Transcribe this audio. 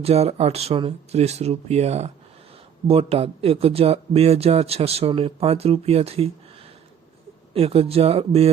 1830 રૂપિયા. બોટાદ 2605 રૂપિયાથી 1000 બે.